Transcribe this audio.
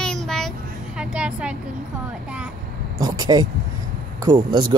But I guess I can call it that. Okay. Cool. Let's go.